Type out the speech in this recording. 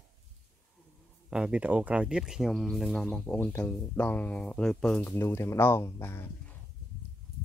វីដេអូក្រោយទៀតខ្ញុំនឹងនាំបងប្អូនទៅដល់លើពើងគំនូតែម្ដងបាទ។